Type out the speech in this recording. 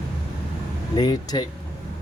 လေးထိပ်။